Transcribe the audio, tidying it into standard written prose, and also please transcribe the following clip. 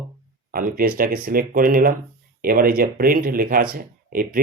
আমি পেজটাকে সিলেক্ট করে নিলাম। এবার এই যে প্রিন্ট লেখা আছে, এই প্রিন্ট।